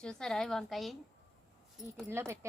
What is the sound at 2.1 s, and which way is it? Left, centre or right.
Speech, centre.